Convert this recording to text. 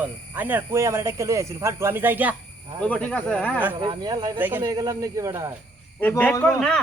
আইনার কই আমার এটা কে লই আইছিল ফালতু, আমি যাই গিয়া। ওইবো ঠিক আছে, হ্যাঁ। আমি আর লাইভে চলে গেলাম নাকি বেটা? ব্যাক কর না।